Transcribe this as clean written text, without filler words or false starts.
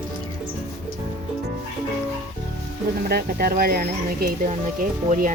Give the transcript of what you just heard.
ഇത് നമ്മുടെ കറ്റാർവാഴയാണ്. നോക്കിയാൽ ഇത് നോക്കിയാൽ കോഴിയാണ്.